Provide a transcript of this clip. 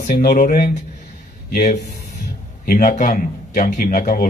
Նոր օրենք եւ հիմնական կյանքի հիմնական։